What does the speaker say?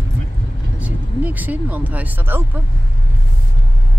Nee. Er zit niks in, want hij staat open.